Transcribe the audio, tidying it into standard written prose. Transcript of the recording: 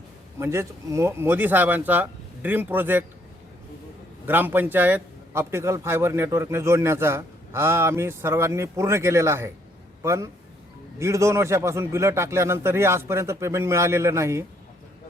म्हणजेच मोदी साहेबांचा dream project ग्रामपंचायत optical fibre नेटवर्कने जोडण्याचा हा आम्ही सर्वांनी पूर्ण केलेला आहे. पण 1.5-2 वर्षापासून बिलं टाकल्यानंतरही आजपर्यंत पेमेंट मिळालेलं नाही.